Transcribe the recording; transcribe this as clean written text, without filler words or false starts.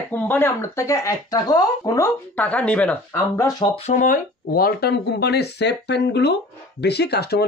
Company আপনার থেকে এক টাকাও কোনো টাকা নিবে না। আমরা সব সময় ওয়ালটন কোম্পানির সেফ ফ্যানগুলো বেশি কাস্টমার।